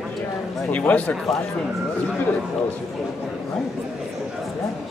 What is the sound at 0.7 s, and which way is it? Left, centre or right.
Speech, left.